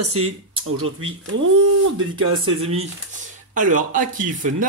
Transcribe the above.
Aujourd'hui, on dédicace les amis. Alors, Akif,